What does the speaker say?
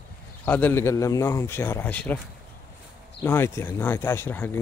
هذا اللي قلمناهم في شهر 10، نهاية يعني نهاية 10 حق.